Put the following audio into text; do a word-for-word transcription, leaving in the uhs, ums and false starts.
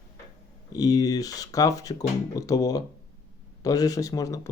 І шкафчиком отого теж щось можна.